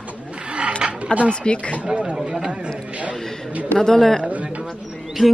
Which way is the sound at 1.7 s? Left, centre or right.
Right.